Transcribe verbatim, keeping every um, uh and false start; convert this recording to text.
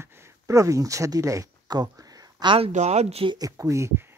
provincia di Lecco. Aldo oggi è qui.